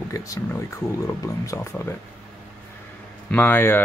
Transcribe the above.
We'll get some really cool little blooms off of it. My